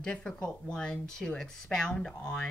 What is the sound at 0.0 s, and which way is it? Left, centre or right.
A woman's voice, centre.